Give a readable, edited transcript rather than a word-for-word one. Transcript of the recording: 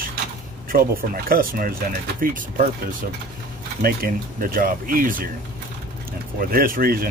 Trouble for my customers, and it defeats the purpose of making the job easier. And for this reason,